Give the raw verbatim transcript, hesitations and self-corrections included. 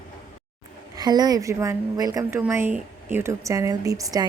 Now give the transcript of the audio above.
Hello everyone, welcome to my YouTube channel Deep's.